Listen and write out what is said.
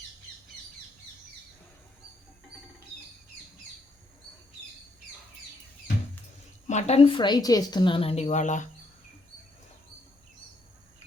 Mutton fry చేస్తున్నానండి ఇవాళ.